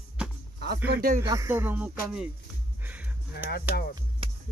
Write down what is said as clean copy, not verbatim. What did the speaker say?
आज पण ठेवीत असतो मग मुक्कामी. नाही, आज जावा.